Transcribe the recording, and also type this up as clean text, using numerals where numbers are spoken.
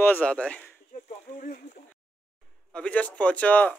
बहुत ज़्यादा है। अभी जस्ट पहुंचा।